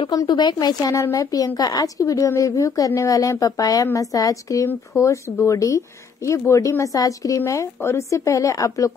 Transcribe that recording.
Welcome to back my channel. मैं प्रियंका। आज की वीडियो में रिव्यू करने वाले हैं papaya massage cream for body. ये body massage cream है और उससे पहले आप लोग।